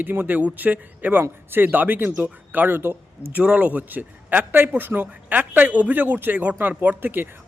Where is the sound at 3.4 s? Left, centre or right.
Right.